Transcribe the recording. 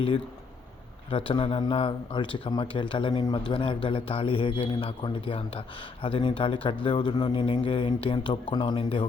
ಇಲ್ಲಿ ರಚನನನ್ನು ಅವಳ ಚಿಕ್ಕಮ್ಮ ಕೇಳ್ತಾಳೆ, ನಿನ್ನ ಮದುವೆನೇ ಆಗ್ದಲೆ ತಾಳಿ ಹೇಗೆ ನೀನು ಹಾಕ್ಕೊಂಡಿದ್ಯಾ ಅಂತ. ಅದೇ ನೀನು ತಾಳಿ ಕಟ್ಟದೆ ಹೋದ್ರೂ ನೀನು ಹೆಂಗೆ ಹೆಂಡ್ತಿ ಅಂತ ಒಪ್ಕೊಂಡು ಅವನ ಹಿಂದೆ.